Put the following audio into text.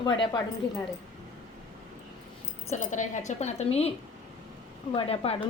वड्या पाडून घेणार आहे. चला तर ह्याच्या पण आता मी वड्या पाडून.